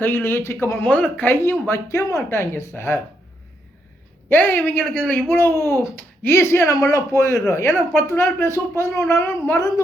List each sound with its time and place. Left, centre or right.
0.0 s speech: left
0.8 s a woman's voice: left
1.3 s speech: left
4.3 s a woman's voice: left
5.3 s speech: left